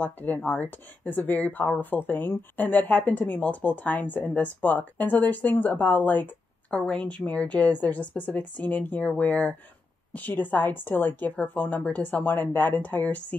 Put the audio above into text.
Reflected in art is a very powerful thing. And that happened to me multiple times in this book. And so there's things about like arranged marriages. There's a specific scene in here where she decides to like give her phone number to someone, and that entire scene